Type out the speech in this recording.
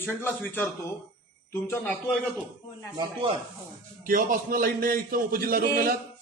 पेशंटलाच विचारतो, तुमचा नातू आहे का तो? हो, नातू. नातू आहे. केव्हापासून लाईन नाही इथं उपजिल्हा रुग्णालयात?